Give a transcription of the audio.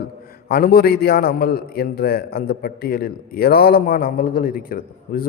அனுபவ ரீதியான அமல் என்ற அந்த பட்டியலில் ஏராளமான அமல்கள் இருக்கிறது.